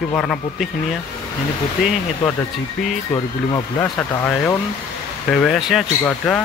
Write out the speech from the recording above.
Warna putih ini ya. Ini putih, itu ada GP 2015, ada Aeon, BWS-nya juga ada.